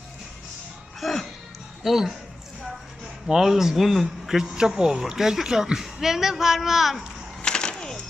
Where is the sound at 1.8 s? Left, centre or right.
Centre.